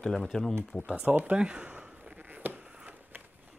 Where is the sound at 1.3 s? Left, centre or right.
Centre.